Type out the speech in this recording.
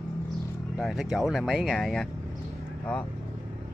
Đây, cái chỗ này mấy ngày nha. Đó.